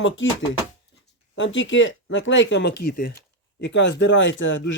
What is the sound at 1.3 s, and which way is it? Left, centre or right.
Speech, left.